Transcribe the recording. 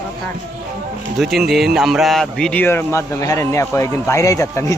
2-3 দিন আমরা ভিডিওর মাধ্যমে হ্যাঁ নিয়ে কয়েকদিন বাইরেই থাকতাম।